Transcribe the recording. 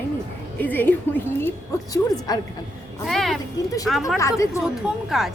এই যে ইনি প্রচুর ঝাড়খান। হ্যাঁ, কিন্তু সেটা তো আমার তো কাজের জন্য। প্রথম কাজ।